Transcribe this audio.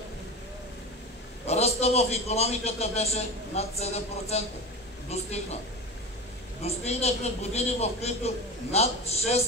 Ръста в икономиката беше над 7%. Достигна. Достигнахме години, в които над 6